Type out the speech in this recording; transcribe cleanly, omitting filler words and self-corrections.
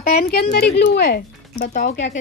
Pen के अंदर ही glue है, बताओ क्या क्या।